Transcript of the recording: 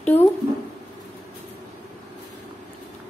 2.